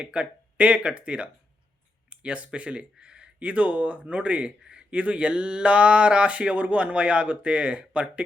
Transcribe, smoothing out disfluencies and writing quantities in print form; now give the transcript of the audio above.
ಕಟ್ಟೇ ಕಟ್ತೀರ. Especially ಇದು ನೋಡ್ರಿ, ಇದು ಎಲ್ಲ ರಾಶಿಯವರಿಗೂ ಅನ್ವಯ ಆಗುತ್ತೆ.